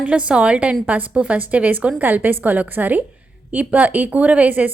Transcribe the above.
దాంట్లో salt and పసుపు ఫస్టే వేసుకొని కలిపేసుకోవాలి ఒకసారి. ఈ కూర వేసేసి.